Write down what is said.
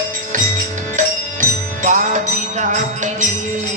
পাপি তাপি।